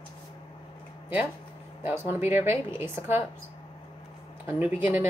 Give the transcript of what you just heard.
Yeah, that was going to be their baby. Ace of Cups. A new beginning.